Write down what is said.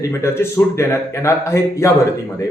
सेंटीमीटरची सूट देण्यात येणार आहे या भरतीमध्ये.